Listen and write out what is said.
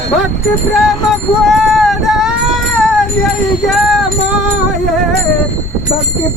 भक्ती प्रेम गोड गे माये, भक्ती.